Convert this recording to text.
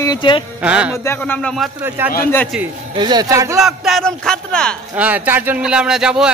গেছে, তার মধ্যে এখন আমরা মাত্র চারজন যাচ্ছি। এই যে ব্লগটা একদম খাতরা। হ্যাঁ, চারজন মিলে আমরা যাবো।